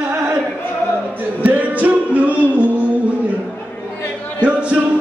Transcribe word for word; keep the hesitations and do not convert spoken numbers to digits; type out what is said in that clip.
They're too blue. You're too.